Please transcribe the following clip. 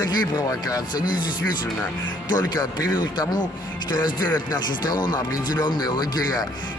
Такие провокации, они действительно только приведут к тому, что разделят нашу страну на определенные лагеря.